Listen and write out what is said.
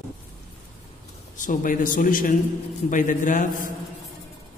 So by the solution, by the graph.